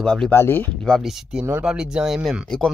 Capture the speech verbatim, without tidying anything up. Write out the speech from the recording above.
Pa vle pale, li pa vle site non, li pa vle di anyen menm. E kòm.